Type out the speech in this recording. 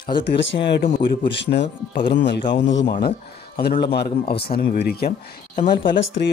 അത് തീർച്ചയായിട്ടും ഒരു പുരുഷന് പകർന്നു നൽകാവുന്നതുമാണ്. അതിനുള്ള മാർഗം അവസാനം വിവരിക്കാം. എന്നാൽ പല സ്ത്രീ